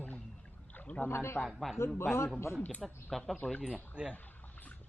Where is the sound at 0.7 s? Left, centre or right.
Left.